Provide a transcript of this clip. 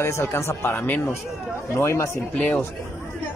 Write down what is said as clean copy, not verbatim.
Vez alcanza para menos, no hay más empleos.